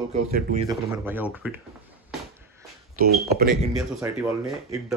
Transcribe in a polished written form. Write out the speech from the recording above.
तो क्या उसे टू, ये देख लो मेरे भाई आउटफिट। तो अपने इंडियन सोसाइटी वालों ने एक।